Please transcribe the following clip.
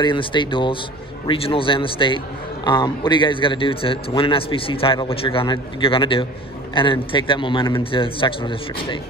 In the state duels, regionals and the state. What do you guys got to do to win an SBC title, which you're gonna do, and then take that momentum into sectional district state?